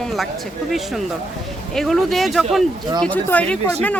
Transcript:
লাগছে, খুবই সুন্দর। এগুলো দিয়ে যখন কিছু তৈরি করবেন।